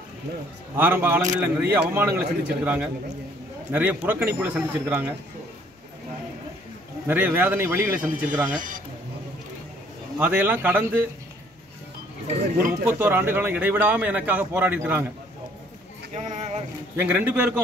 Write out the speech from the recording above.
ஆரம்ப காலங்களில் நிறைய அவமானங்களை சந்திச்சிருக்கிறாங்க, நிறைய புறக்கணிப்புகளை சந்திச்சிருக்கிறாங்க, நிறைய வேதனை வழிகளை சந்திச்சிருக்கிறாங்க. அதையெல்லாம் கடந்து ஒரு 31 ஆண்டுகாலம் இடைவிடாமல் எனக்காக போராடி இருக்கிறாங்க. எங்கள் ரெண்டு பேருக்கும்.